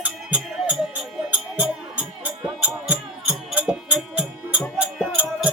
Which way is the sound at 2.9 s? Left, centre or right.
Centre.